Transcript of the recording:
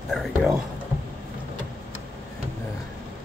There we go. And